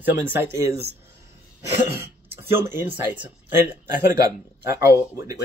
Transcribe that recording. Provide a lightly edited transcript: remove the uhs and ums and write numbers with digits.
Film Insight is Film Insight, and I swear to God, I'll